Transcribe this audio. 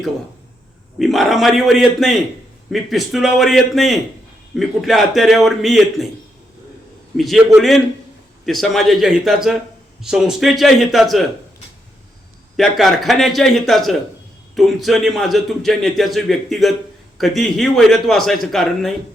कवा मी मारामारीवर येत नाही, मी पिस्तुलावर येत नाही, मी कुठल्या हत्यारावर मी येत नाही. मी जे बोलेन ते समाजाच्या हिताचं, संस्थेच्या हिताचं, त्या कारखान्याच्या हिताचं. तुमचं आणि माझं, तुमच्या नेत्याचं व्यक्तिगत कधीही वैरत्व असायचं कारण नाही.